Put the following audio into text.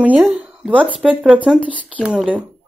Мне 25% скинули.